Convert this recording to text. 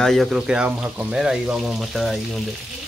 Yo creo que ya vamos a comer, ahí vamos a mostrar ahí donde.